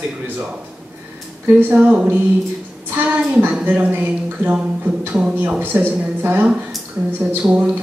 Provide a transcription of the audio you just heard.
Result. 그래서 우리 사람이 만들어낸 그런 고통이 없어지면서요. 그래서 좋은